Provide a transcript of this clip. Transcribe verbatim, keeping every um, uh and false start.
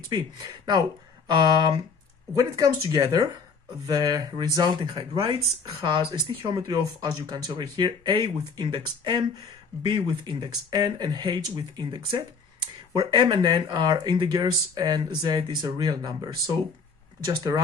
B. Now, um, when it comes together, the resulting hydrides has a stoichiometry of, as you can see over here, A with index M, B with index N, and H with index Z, where M and N are integers and Z is a real number. So just a